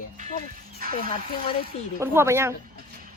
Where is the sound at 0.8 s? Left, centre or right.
Right.